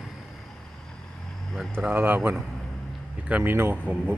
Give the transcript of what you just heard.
La entrada, bueno, el camino con